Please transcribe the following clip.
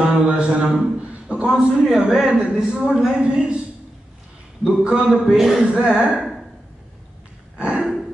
Anudarshanam. So constantly aware that this is what life is. Dukkha, the pain is there, and